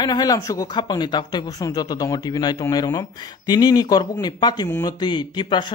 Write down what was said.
Haino hai lamsogo khapangni takhuk tei bukhuk joto Dongor TV nai tongnai rokno. Tini ni Korbukni patimungno twi Tiprasa.